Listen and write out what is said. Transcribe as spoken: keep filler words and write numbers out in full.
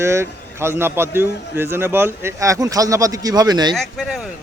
খাজনাপাতিও reasonable. এখন খাজনাপাতি কিভাবে নেয়? একবারে।